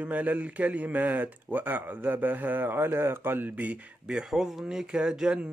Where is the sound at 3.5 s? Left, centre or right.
Right.